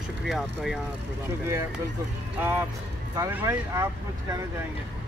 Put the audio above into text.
शुक्रिया आपका यहाँ प्रोग्राम। शुक्रिया, बिल्कुल। आप तारिक भाई, आप कुछ कहना चाहेंगे?